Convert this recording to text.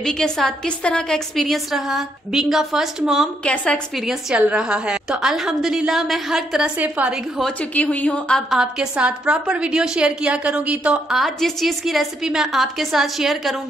Baby के साथ किस तरह का एक्सपीरियंस रहा, being a first mom कैसा एक्सपीरियंस चल रहा है। तो अल्हम्दुलिल्लाह मैं हर तरह से फारिग हो चुकी हुई हूँ। अब आपके साथ proper video share किया करूंगी। तो आज जिस चीज की रेसिपी मैं आपके साथ शेयर करूंगी।